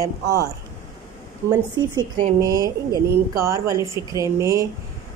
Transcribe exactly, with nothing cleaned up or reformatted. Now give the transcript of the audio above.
Are. मनफी फ़िक्रे में, यानी इनकार वाले फ़िक्रे में।